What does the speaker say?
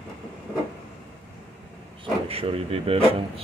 So make sure you be patient.